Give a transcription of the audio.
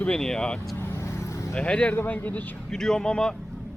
Beni ya. Her yerde ben gece çıkıp yürüyorum ama.